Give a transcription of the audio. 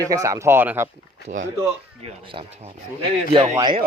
แค่สามท่อนะครับตัว สามท่อ เหยื่อหอย。